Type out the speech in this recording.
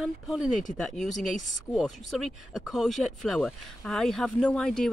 Hand pollinated that using a squash, sorry, a courgette flower. I have no idea.